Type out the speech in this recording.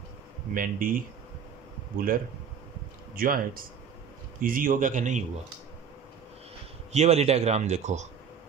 Mandibular joints. Easy हो गया कि नहीं हुआ? ये वाली डायग्राम देखो।